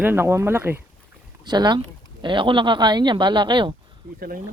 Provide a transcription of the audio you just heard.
Ilan, nakuha malaki. Isa lang? Eh, ako lang kakain yan. Bahala kayo. Isa lang.